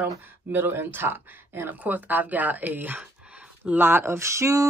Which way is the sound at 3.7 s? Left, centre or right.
Right.